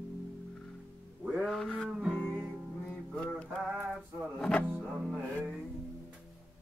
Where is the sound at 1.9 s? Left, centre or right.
Centre.